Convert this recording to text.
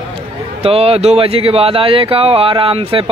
तो 2 बजे के बाद आ जाएगा आराम से।